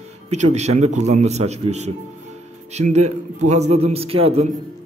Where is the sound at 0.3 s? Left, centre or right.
Right.